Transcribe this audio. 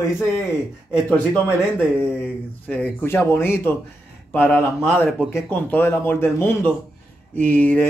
Dice Héctorcito Meléndez, se escucha bonito para las madres porque es con todo el amor del mundo. Y le